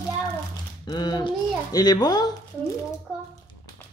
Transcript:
Regarde. Il est bon? Encore.